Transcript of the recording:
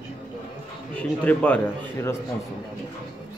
Și întrebarea și răspunsul.